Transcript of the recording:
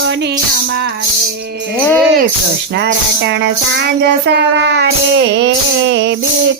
ની અમારે. હે કૃષ્ણ રટણ સાંજ સવારે, બીક.